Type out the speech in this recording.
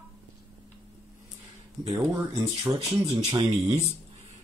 There were instructions in Chinese.